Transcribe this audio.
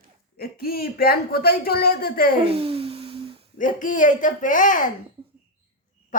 এ কি প্যান কোথায় চলে যেতে? এ কি এইটা প্যান?